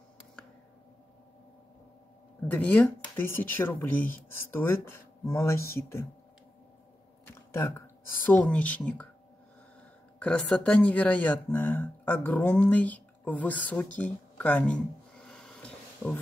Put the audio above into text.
2000 рублей стоит малахиты. Так, солнечник. Красота невероятная. Огромный высокий камень.